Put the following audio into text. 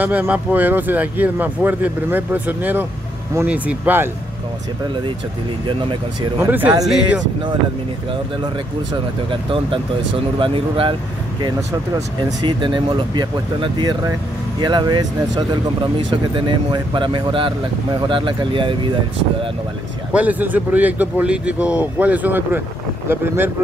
El más poderoso de aquí, el más fuerte, el primer personero municipal. Como siempre lo he dicho, Tilín, yo no me considero un alcalde, sencillo, sino el administrador de los recursos de nuestro cantón, tanto de zona urbana y rural, que nosotros en sí tenemos los pies puestos en la tierra y a la vez nosotros el compromiso que tenemos es para mejorar la calidad de vida del ciudadano valenciano. ¿Cuáles son sus proyectos políticos? ¿Cuáles son el primer